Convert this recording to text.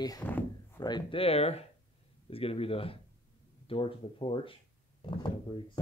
Right there is going to be the door to the porch. So I'm pretty excited.